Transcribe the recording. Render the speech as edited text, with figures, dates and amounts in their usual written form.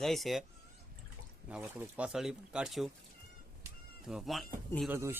જાય છે. હવે થોડુંક પાછળ પણ કાઢશું તો પાણી નીકળતું.